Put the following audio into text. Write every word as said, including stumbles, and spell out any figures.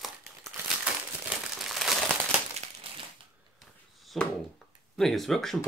So. Ne, hier ist wirklich ein